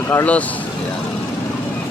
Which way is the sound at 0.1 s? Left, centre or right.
Left.